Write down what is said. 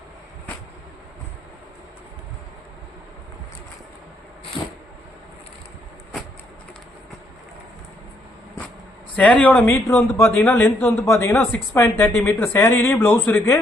சேரீயோட metre வந்து பார்த்தீங்கன்னா, length வந்து பார்த்தீங்கன்னா 6.30 மீட்டர். சேரீலையும் ப்ளவுஸ் இருக்கு.